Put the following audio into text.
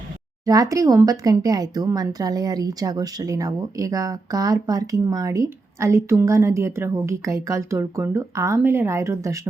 ರಾತ್ರಿ 9 ಗಂಟೆ ಆಯಿತು ಮಂತ್ರಾಲಯ ರೀಚ್ ಆಗೋಷ್ಟರಲ್ಲಿ. ನಾವು ಈಗ ಕಾರ್ ಪಾರ್ಕಿಂಗ್ ಮಾಡಿ ಅಲ್ಲಿ ತುಂಗಾ ನದಿ ಹತ್ರ ಹೋಗಿ ಕೈಕಾಲು ತೊಳ್ಕೊಂಡು ಆಮೇಲೆ ರಾಯರ ದರ್ಶನ.